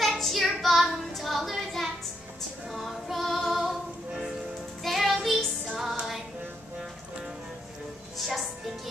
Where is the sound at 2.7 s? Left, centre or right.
Centre.